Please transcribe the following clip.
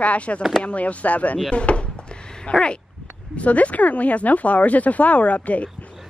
Trash as a family of 7. Yeah. All right. So this currently has no flowers. It's a flower update.